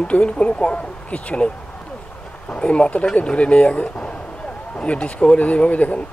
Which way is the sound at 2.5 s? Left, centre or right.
Left.